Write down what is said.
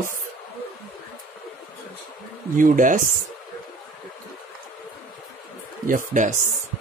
U dash F dash.